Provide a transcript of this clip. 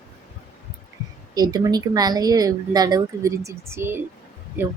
8 மணிக்கு மேலேயே இந்த அளவுக்கு விரிஞ்சிடுச்சு.